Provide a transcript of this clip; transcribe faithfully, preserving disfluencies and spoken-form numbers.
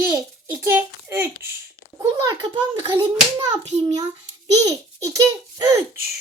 Bir, iki, üç. Okullar kapandı. Kalemimi ne yapayım ya? Bir, iki, üç.